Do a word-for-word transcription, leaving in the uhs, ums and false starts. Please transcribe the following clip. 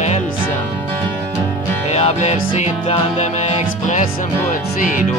Rälsen. Jag blev sittande med Expressen på ett sido.